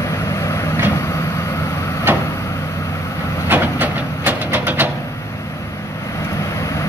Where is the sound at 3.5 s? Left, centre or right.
Right.